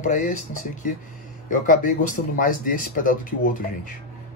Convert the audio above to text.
Compra esse, não sei o que. Eu acabei gostando mais desse pedal do que o outro, gente.